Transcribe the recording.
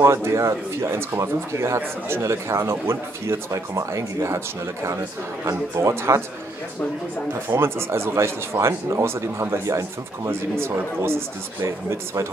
Der vier 1,5 GHz schnelle Kerne und vier 2,1 GHz schnelle Kerne an Bord hat. Performance ist also reichlich vorhanden. Außerdem haben wir hier ein 5,7 Zoll großes Display mit